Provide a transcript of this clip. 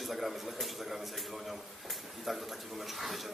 Zagramy z Lechem, czy zagramy z Jagiellonią i tak do takiego meczu podejdziemy.